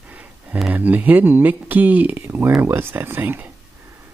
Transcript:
And the hidden Mickey, where was that thing?